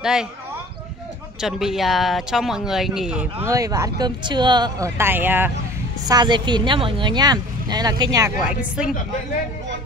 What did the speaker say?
Đây, chuẩn bị cho mọi người nghỉ ngơi và ăn cơm trưa ở tại Sa Dê Phìn nhá mọi người nhá. Đây là cái nhà của anh Sinh.